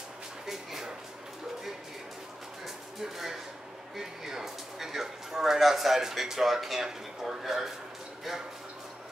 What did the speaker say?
Good heel. Good heel. Good, good, Grace. Good heel. Good heel. We're right outside of Big Dog Camp in the courtyard. Yep.